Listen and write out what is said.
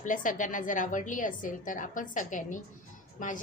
आपल्या सगळ्यांना जर आवडली असेल तर आपण सगळ्यांनी माझ्या.